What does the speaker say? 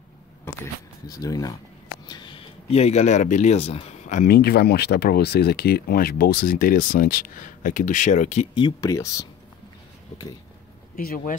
Ok, it's doing now. E aí, galera, beleza? A Mindy vai mostrar para vocês aqui umas bolsas interessantes aqui do Cherokee e o preço. Ok. These are West.